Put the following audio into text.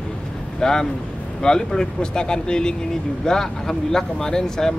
Dan melalui perpustakaan keliling ini juga, alhamdulillah kemarin saya